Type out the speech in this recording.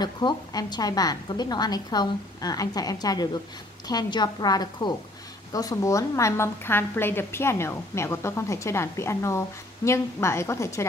Cook? Em trai bạn có biết nấu ăn hay không? À, anh trai em trai đều được. Can your brother cook? Câu số 4, My mom can't play the piano. Mẹ của tôi không thể chơi đàn piano, nhưng bà ấy có thể chơi.